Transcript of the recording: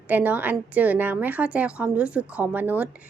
แต่น้องอันเจ๋อนางไม่เข้าใจความรู้สึกของมนุษย์